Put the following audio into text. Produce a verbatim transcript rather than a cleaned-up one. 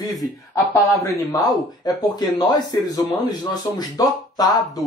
A palavra animal é porque nós, seres humanos, nós somos dotados.